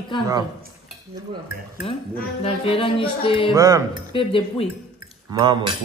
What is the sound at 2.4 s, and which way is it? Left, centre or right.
Music, centre.